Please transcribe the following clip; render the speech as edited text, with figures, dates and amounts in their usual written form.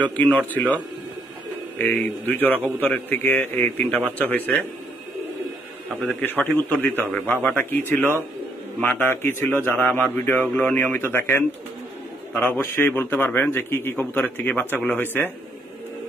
কি নর ছিল। এই দুই জোড়া কবুতরের থেকে এই তিনটা বাচ্চা হয়েছে। আপনাদেরকে সঠিক উত্তর দিতে হবে, বাবাটা কি ছিল, মাটা কি ছিল। যারা আমার ভিডিওগুলো নিয়মিত দেখেন তারা অবশ্যই বলতে পারবেন যে কি কি কবুতরের থেকে বাচ্চাগুলো হয়েছে।